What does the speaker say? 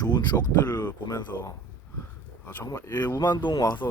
좋은 추억들을 보면서 정말 예, 우만동 와서.